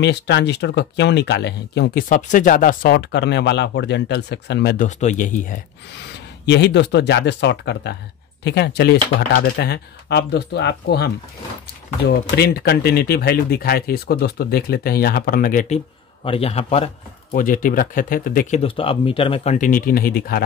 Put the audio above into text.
इस ट्रांजिस्टर को क्यों निकाले हैं? क्योंकि सबसे ज़्यादा शॉर्ट करने वाला हॉरिजॉन्टल सेक्शन में दोस्तों यही है, यही दोस्तों ज़्यादा शॉर्ट करता है। ठीक है, चलिए इसको हटा देते हैं। अब दोस्तों आपको हम जो print continuity value दिखाए थे इसको दोस्तों देख लेते हैं। यहाँ पर नेगेटिव और यहाँ पर पॉजिटिव रखे थे, तो देखिए दोस्तों अब मीटर में कंटिन्यूटी नहीं दिखा रहा।